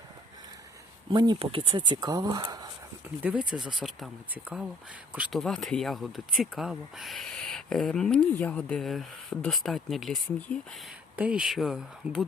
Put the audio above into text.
Мені поки це цікаво. Дивитися за сортами цікаво, куштувати ягоду цікаво. Мені ягоди достатньо для сім'ї, те, що буду.